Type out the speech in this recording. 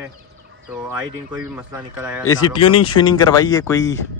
तो आई दिन कोई भी मसला निकल आया। ऐसी ट्यूनिंग श्यूनिंग करवाई है कोई?